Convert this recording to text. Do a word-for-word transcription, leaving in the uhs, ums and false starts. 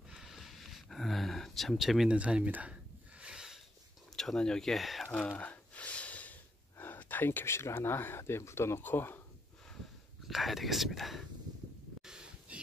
아, 참 재미있는 산입니다. 저는 여기에 어, 타임캡슐을 하나 네, 묻어놓고 가야 되겠습니다.